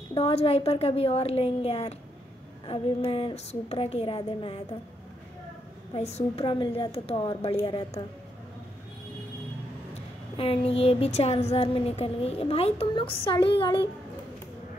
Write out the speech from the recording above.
Dodge wiper कभी और लेंगे यार, अभी मैं सुप्रा के इरादे में आया था भाई, सुप्रा मिल जाता तो और बढ़िया रहता। एंड ये भी 4000 में निकल गई। भाई तुम लोग सड़ी गाड़ी।